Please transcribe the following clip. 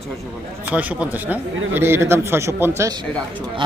650 না? এটার দাম 650।